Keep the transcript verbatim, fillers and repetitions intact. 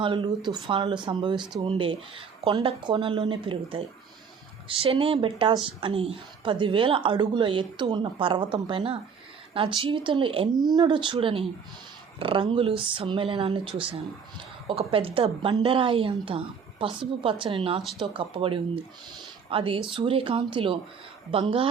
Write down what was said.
గాలులు, తుఫానులు సంభవిస్తూ ఉండే కొండ కోనల్లోనే పెరుగుతాయి. షెనే బెట్టాజ్ అనే పదివేల అడుగుల ఎత్తు ఉన్న పర్వతం పైన నా జీవితంలో ఎన్నడూ చూడని రంగులు సమ్మేళనాన్ని చూశాను. ఒక పెద్ద బండరాయి అంతా పసుపు పచ్చని నాచుతో కప్పబడి ఉంది. అది సూర్యకాంతిలో బంగారు.